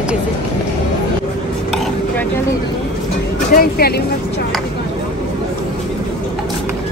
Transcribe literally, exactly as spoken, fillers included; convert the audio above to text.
क्या क्या ले रही हूँ? इधर इस प्याली में मैं चाट।